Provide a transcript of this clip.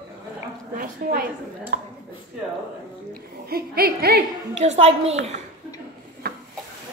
Nice and white. Hey, hey, hey! Just like me.